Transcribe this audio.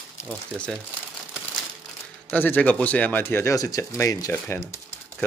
哦，这些。但是这个不是 MIT 啊，这个是 Made in Japan。可。